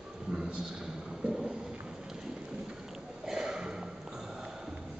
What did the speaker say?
This is kind of uncomfortable.